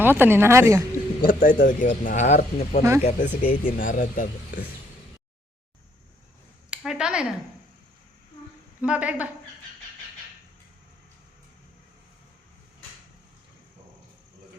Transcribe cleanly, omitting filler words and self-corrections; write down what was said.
ಮತ್ತ ನೀನು ಹಾರಿ. ಗೊತ್ತಾಯ್ತು ಅದಕ್ಕೆ ಇವತ್ತು ನಾ ಹಾರ್ತನಪ್ಪ, ನನ್ನ ಕೆಪಾಸಿಟಿ ಐತಿ ನಾ ಹಾರಂತದ್ದು. ಆಯ್ತಾ ನೇನು? ಬಾ, ಬೇಗ ಬಾ.